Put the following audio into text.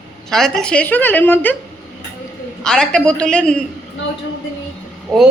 সাদা তেল শেষ হয়ে গেল এর মধ্যে? আর একটা বোতলের। না, ওইটার মধ্যে নেই। ও।